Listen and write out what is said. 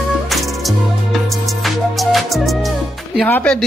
यहाँ पे।